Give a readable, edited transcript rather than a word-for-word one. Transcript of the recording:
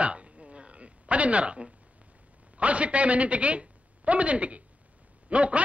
10:30. Call sheet time ఎన్నింటికి? 9ంటికి. నువ్వు.